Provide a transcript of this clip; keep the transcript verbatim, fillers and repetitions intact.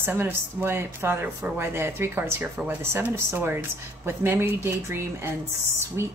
Seven of why, Father, for why the three cards here for why the Seven of Swords with memory, daydream, and sweet.